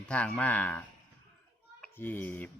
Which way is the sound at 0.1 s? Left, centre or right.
Centre.